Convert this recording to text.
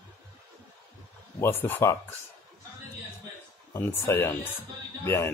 What's the facts and science behind?